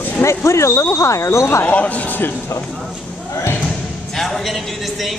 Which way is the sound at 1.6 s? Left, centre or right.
Left.